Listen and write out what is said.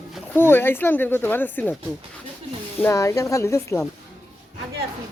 কই আইসলাম যেন করতে পারছি না তো। না, এখানে খালি দেখলাম।